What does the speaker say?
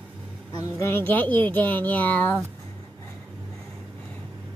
I'm gonna get you, Danielle.